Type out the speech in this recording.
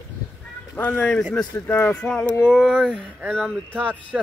My name is Mr. Don Fauntleroy, and I'm the top chef.